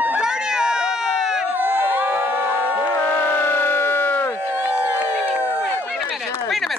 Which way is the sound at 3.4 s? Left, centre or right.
Left.